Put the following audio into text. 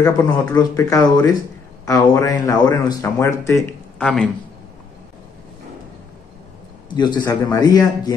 Ruega por nosotros los pecadores, ahora y en la hora de nuestra muerte. Amén. Dios te salve María, llena